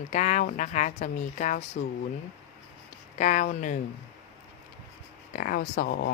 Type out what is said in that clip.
9 นะคะ จะมี 90 91 92